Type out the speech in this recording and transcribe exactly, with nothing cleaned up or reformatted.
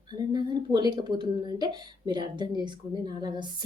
అన్నా కానీ పోలేకపోతున్నానంటే మీరు అర్థం చేసుకోండి. నాలాగా.